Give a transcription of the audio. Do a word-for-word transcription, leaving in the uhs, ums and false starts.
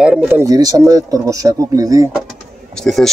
Όταν γυρίσαμε το εργοστασιακό κλειδί στη θέση.